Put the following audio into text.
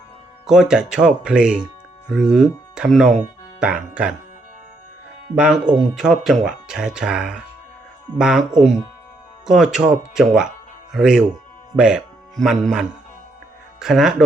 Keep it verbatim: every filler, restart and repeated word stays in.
ก็จะชอบเพลงหรือทำนองต่างกัน บางองค์ชอบจังหวะช้าๆ บางองค์ก็ชอบจังหวะเร็วแบบมันๆ คณะ